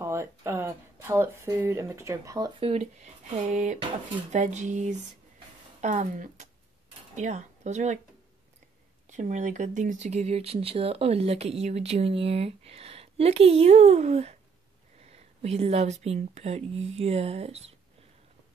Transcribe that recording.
Call it pellet food, a mixture of pellet food, hay, a few veggies. Yeah, those are like some really good things to give your chinchilla. Oh, look at you, Junior. Look at you. He loves being pet, yes.